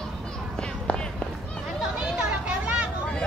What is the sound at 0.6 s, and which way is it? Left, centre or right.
Run, centre.